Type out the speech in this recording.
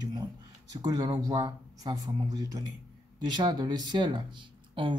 Du monde. Ce que nous allons voir va vraiment vous étonner. Déjà dans le ciel, on